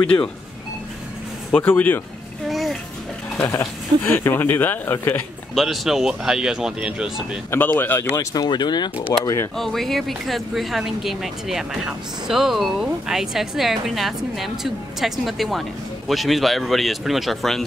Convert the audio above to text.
We do? What could we do? You want to do that? Okay. Let us know how you guys want the intros to be. And by the way, you want to explain what we're doing right now? Why are we here? Oh, we're here because we're having game night today at my house. So I texted everybody and asking them to text me what they wanted. What she means by everybody is pretty much our friends.